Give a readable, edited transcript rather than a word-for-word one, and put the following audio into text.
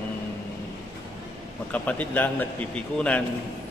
Magkapatid lang, nagpipikunan.